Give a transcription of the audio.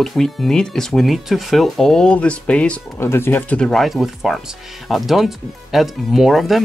What we need is we need to fill all the space that you have to the right with farms. Don't add more of them.